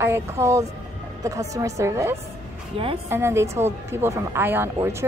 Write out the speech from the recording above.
I called the customer service. Yes. And then they told people from Ion Orchard.